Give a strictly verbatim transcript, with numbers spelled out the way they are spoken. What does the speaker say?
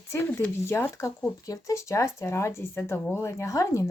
Дев'ятка кубків — це щастя, радість, задоволення, гарні.